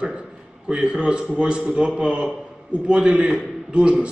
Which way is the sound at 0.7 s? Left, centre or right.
Right.